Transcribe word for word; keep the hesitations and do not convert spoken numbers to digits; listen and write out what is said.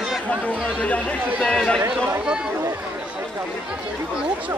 Zeg maar door, door Jan Richters lijkt het op.